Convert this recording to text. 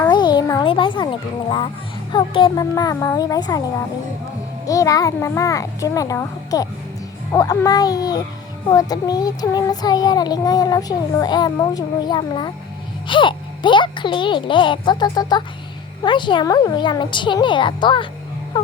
လေးမောင်လေးဗိုက်ဆာနေပြီမလား။ဟုတ်ကဲ့မမမောင်လေးဗိုက်ဆာနေပါပြီ။အေးပါမမကျွေးမယ်နော်ဟုတ်ကဲ့။အိုအမကြီးဟိုသမီးထမင်းမစားရတာလေးငါးရက်လောက်ရှိလို့အဲမုန့်ယူလို့ရမလား။ဟဲ့ဘယ်ကကလေးတွေလဲတော်တော်တော်တော်ငါရှင်မုန့်ယူလို့ရမယ်ထင်နေတာတော့။